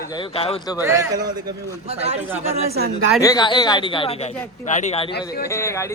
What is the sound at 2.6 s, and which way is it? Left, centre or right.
Speech, right.